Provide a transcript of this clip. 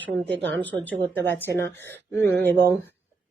শুনতে, গান সহ্য করতে পারছে না এবং।